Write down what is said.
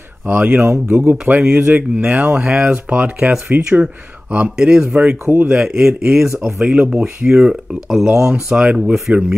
You know, Google Play Music now has podcast feature. It is very cool that it is available here alongside with your music.